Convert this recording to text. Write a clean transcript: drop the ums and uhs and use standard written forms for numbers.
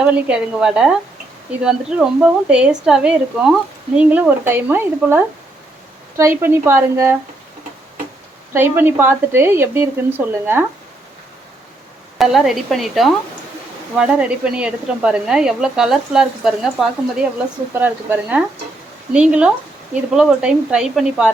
மரவள்ளி கிழங்கு வடை இது வந்துட்டு ரொம்பவும் டேஸ்ட்டாகவே இருக்கும். நீங்களும் ஒரு டைமு இது போல் ட்ரை பண்ணி பாருங்கள். ட்ரை பண்ணி பார்த்துட்டு எப்படி இருக்குன்னு சொல்லுங்கள். எல்லாம் ரெடி பண்ணிட்டோம். வடை ரெடி பண்ணி எடுத்துட்டோம் பாருங்கள். எவ்வளோ கலர்ஃபுல்லாக இருக்குது பாருங்கள். பார்க்கும்போதே எவ்வளோ சூப்பராக இருக்குது பாருங்கள். நீங்களும் இது போல் ஒரு டைம் ட்ரை பண்ணி பாருங்கள்.